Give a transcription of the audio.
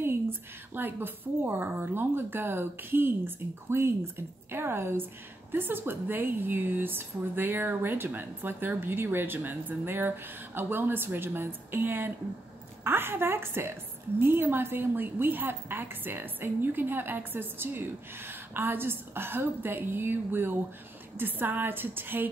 Things like before or long ago, kings and queens and pharaohs, this is what they used for their regimens, like their beauty regimens and their wellness regimens. And I have access. Me and my family, we have access, and you can have access too. I just hope that you will decide to take